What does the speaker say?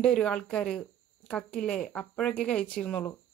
വരും ആൾക്കാർ, കക്കില്ലേ, അപ്പോഴൊക്കെ കഴിച്ചിരുന്നുള്ളൂ.